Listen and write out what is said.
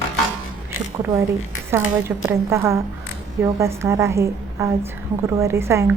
शुक्रवारी 6 वाजेपर्यंत हा योग असणार आहे. आज गुरुवारी सायंकाळी.